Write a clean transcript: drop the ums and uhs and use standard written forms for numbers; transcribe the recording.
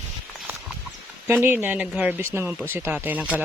Kanina, nag-harvest naman po si tatay ng